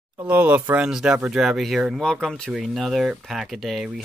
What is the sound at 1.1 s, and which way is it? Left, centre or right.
Speech, right.